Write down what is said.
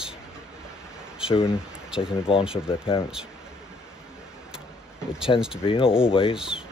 Children taking advantage of their parents. It tends to be, not always,